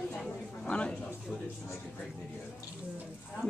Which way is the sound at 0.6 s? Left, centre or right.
Left.